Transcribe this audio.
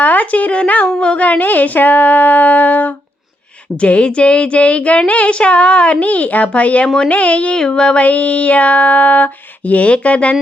చిరునవ్వు గణేశ. జై జై జై గణేశ, నీ అభయమునే ఇవ్వవయ్యా. ఏకదంత.